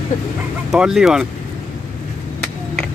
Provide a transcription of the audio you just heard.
तल्ली भन।